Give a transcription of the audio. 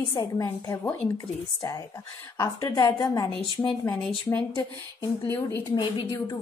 Segment है वो increased आएगा। After that the management include it may be due to